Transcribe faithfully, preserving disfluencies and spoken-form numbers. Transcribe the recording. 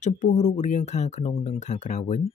ចំពោះរូបរាងខាងក្នុងនិងខាងក្រៅវិញ។